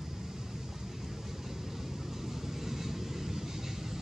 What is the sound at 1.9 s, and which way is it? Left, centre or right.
Vehicle, centre.